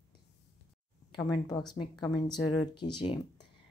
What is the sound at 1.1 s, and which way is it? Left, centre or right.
A woman's voice, centre.